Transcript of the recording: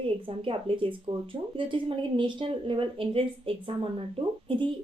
ఈ ఎగ్జామ్ కి అప్లై చేసుకోవచ్చు. ఇది వచ్చేసి మనకి national level entrance exam అన్నట్టు. ఇది.